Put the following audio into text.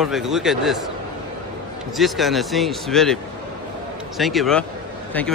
Perfect. Look at this. This kind of thing is very. Thank you, bro. Thank you.